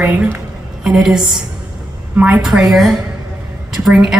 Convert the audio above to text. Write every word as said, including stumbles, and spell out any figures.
And it is my prayer to bring.